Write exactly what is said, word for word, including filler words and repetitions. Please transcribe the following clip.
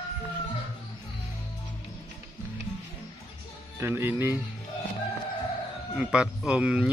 Dan ini empat ohmnya.